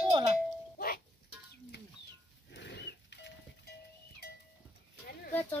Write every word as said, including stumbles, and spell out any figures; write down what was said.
Là.